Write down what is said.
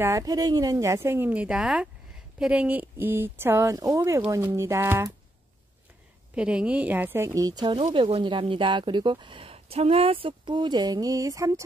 페랭이는 야생입니다. 페랭이 2,500원입니다. 페랭이 야생 2,500원이랍니다. 그리고 청하쑥부쟁이